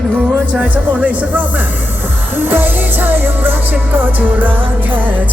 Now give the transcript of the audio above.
หัวใจทั้งหมดเลยอีกสักรอบนะ ใดที่เธอยังรักฉันก็จะรักแค่